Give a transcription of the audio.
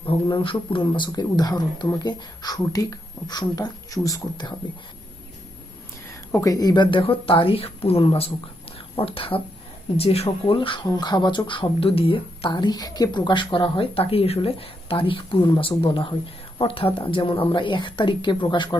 ভগ্নাংশ পূরণবাচকের উদাহরণ। তোমাকে সঠিক অপশনটা চুজ করতে হবে। ওকে, এইবার দেখো তারিখ পূরণবাচক, অর্থাৎ যে সকল সংখ্যাবাচক শব্দ দিয়ে তারিখকে প্রকাশ করা হয় তাকেই আসলে তারিখ পূরণবাচক বলা হয়। অর্থাৎ যেমন আমরা 1 তারিখকে প্রকাশ করার